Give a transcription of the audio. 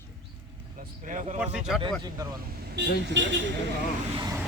Spray ઉપરથી છાંટવાનું. કરવાનું. Drenching. હા.